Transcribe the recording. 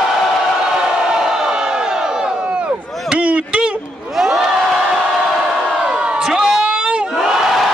Dudu! Joe!